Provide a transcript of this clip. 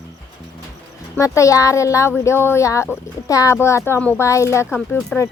ಮತ್ತು ಯಾರೆಲ್ಲ video tab ಅಥವಾ ಮೊಬೈಲ್, ಕಂಪ್ಯೂಟ್ರ್.